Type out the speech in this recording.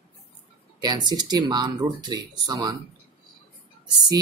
Tan 60 মান √3 সমান C.